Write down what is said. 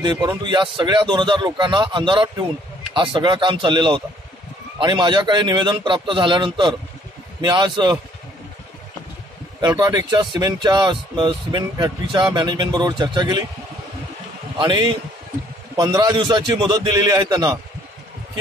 परंतु या सगळ्या 2000 लोकांना अंधारात ठेवून हा सगळं काम चाललेला होता. आणि माझ्याकडे निवेदन प्राप्त झाल्यानंतर मी आज अल्ट्राटेकच्या सिमेंट फॅक्टरीच्या मॅनेजमेंटबरोबर चर्चा केली आणि 15 दिवसाची मुदत दिलेली आहे त्यांना. की.